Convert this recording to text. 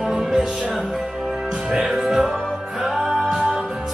Mission. There's no competition.